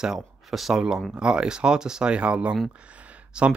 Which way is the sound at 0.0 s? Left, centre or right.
Centre.